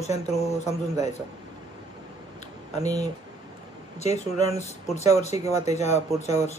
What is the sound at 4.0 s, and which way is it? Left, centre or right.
Speech, left.